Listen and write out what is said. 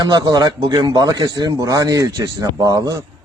Emlak olarak bugün Balıkesir'in Burhaniye ilçesine bağlı